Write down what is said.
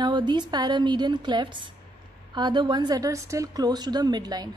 Now these paramedian clefts are the ones that are still close to the midline.